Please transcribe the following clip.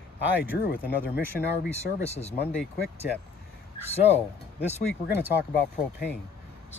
Hi, Drew with another Mission RV Services Monday Quick Tip. So this week we're going to talk about propane.